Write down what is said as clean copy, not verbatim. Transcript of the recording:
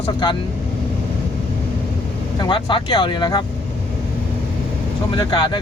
สกัน จังหวัดสระแก้วนี่แหละครับ ชมบรรยากาศได้